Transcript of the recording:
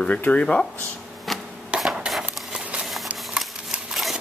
Victory box.